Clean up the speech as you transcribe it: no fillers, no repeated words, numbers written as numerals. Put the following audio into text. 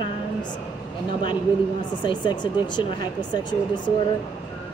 Terms, and nobody really wants to say sex addiction or hypersexual disorder.